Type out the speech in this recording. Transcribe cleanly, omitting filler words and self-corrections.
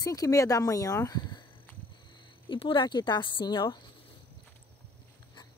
5:30 da manhã. E por aqui tá assim, ó.